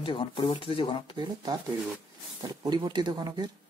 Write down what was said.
পরিবর্তিত যে ঘনকটা তৈরি হলো তার দৈর্ঘ্য। তাহলে পরিবর্তিত ঘনকের